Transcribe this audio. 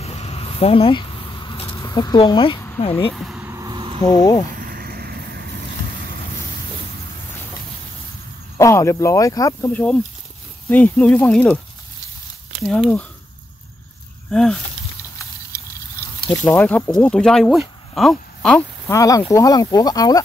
ได้ไหม สักตวงไหมหมายนี้ โห อ๋อเรียบร้อยครับท่านผู้ชม นี่หนูอยู่ฝั่งนี้เลย นี่ครับดู เรียบร้อยครับโอ้โหตัวใหญ่เว้ยเอาหาหลังตัวหาหลังตัวก็เอาละ